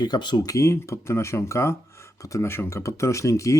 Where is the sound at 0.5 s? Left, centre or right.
Left.